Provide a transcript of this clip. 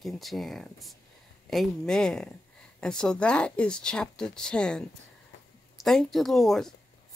Chance. Amen. And so that is chapter 10. Thank the Lord.